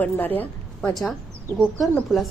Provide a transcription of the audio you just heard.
आवडणाऱ्या माझ्या गोकर्ण फुलासारखं.